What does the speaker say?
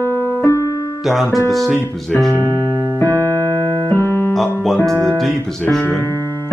down to the C position, up one to the D position,